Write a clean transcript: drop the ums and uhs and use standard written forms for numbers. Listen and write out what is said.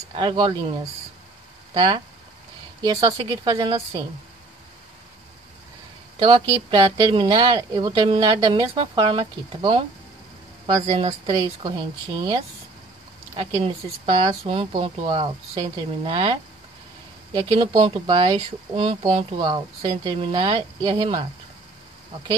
argolinhas, tá? E é só seguir fazendo assim. Então, aqui pra terminar, eu vou terminar da mesma forma aqui, tá bom? Fazendo as três correntinhas. Aqui nesse espaço, um ponto alto sem terminar. E aqui no ponto baixo, um ponto alto sem terminar e arremato, ok?